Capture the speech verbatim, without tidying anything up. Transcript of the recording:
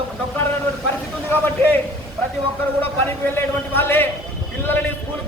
డొక్కాడనటువంటి పరిస్థితి ఉంది. కాబట్టి ప్రతి ఒక్కరు కూడా పనికి వెళ్ళేటువంటి వాళ్ళే. పిల్లలని స్కూల్.